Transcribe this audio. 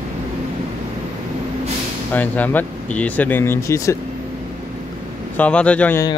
8点3分以及4007次，双发车将沿。